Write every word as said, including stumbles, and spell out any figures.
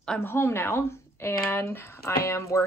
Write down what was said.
I'm home now and I am working.